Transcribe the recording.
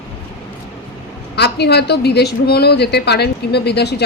আপনি হয়তো বিদেশ ভ্রমণেও যেতে পারেন কিংবা বিদেশে।